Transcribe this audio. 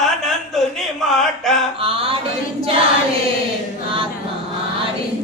ఆనందుని మాట. ఆడించాలే ఆత్మ.